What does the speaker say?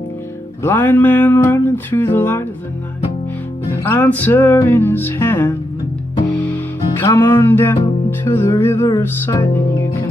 Blind man running through the light of the night with an answer in his hand. Come on down to the river of sight and you can.